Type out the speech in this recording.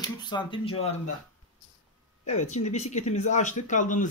3 santim civarında. Evet, şimdi bisikletimizi açtık. Kaldığımız